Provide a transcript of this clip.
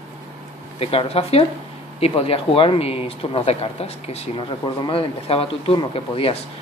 Declaro esa acción y podría jugar mis turnos de cartas, que si no recuerdo mal empezaba tu turno que podías